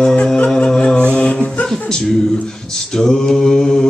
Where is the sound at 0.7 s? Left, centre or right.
Centre.